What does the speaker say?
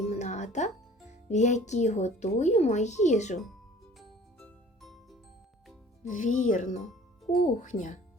Кімната, в якій готуємо їжу. Вірно, кухня.